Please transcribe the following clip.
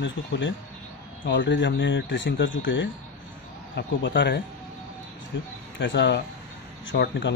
इसको खोले, ऑलरेडी हमने ट्रेसिंग कर चुके हैं, आपको बता रहे हैं सिर्फ कैसा शॉर्ट निकालना।